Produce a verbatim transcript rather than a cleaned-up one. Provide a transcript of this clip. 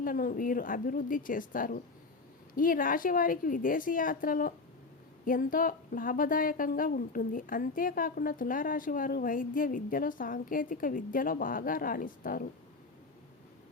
వీరు అభివృద్ధి చేస్తారు. ఈ రాశి వారికి విదేశీ యాత్రలో ఎంతో లాభదాయకంగా ఉంటుంది. అంతేకాకుండా తులారాశి వారు వైద్య విద్యలో, సాంకేతిక విద్యలో బాగా రాణిస్తారు.